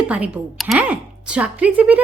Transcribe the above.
পারে বউ। হ্যাঁ, চাকরিজীবীরা।